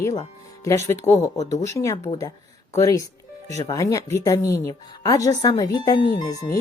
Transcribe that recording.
Для швидкого одужання буде користь вживання вітамінів, адже саме вітаміни зміцнюють.